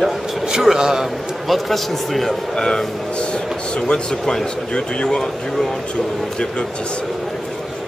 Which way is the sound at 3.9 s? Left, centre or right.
Left.